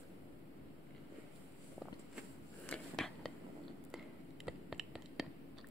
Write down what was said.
And.